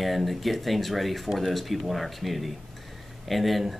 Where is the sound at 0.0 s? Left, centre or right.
Centre.